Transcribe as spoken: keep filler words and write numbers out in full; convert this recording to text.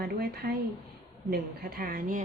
ด้วยไพ่ หนึ่งคทาเนี่ย